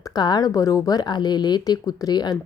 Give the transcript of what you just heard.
काळ बरोबर आलेले ते कुत्रे.